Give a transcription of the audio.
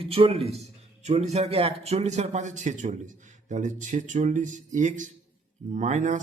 40, 40 আর 41 আর 5-এ 46, তাহলে 46 x minus.